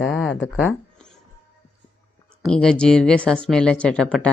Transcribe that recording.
ಅದಕ್ಕೆ ಈಗ ಜೀರಿಗೆ, ಸಾಸಿವೆ ಎಲ್ಲ ಚಟಪಟ.